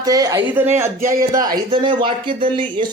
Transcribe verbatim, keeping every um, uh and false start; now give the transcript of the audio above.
ಐದನೇ ಅಧ್ಯಾಯದ ಐದನೇ ವಾಕ್ಯದಲ್ಲಿ.